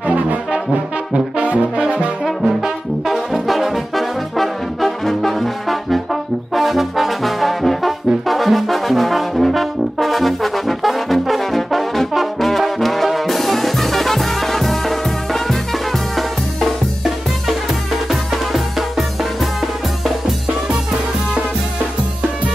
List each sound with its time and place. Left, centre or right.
1.1 s brass instrument: right
2.4 s brass instrument: centre
3.4 s brass instrument: centre
16.2 s music: centre